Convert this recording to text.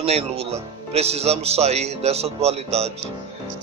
Nem Lula. Precisamos sair dessa dualidade.